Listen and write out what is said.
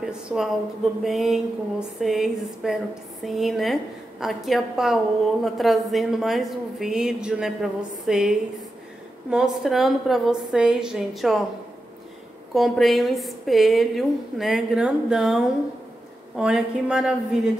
Pessoal, tudo bem com vocês? Espero que sim, né? Aqui é a Paola trazendo mais um vídeo, né, pra vocês, mostrando pra vocês, gente, ó. Comprei um espelho, né, grandão. Olha que maravilha.